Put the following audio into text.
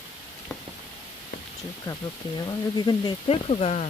쭉 가볼게요. 여기 근데 데크가